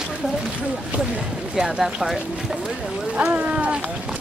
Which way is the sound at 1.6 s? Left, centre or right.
Centre.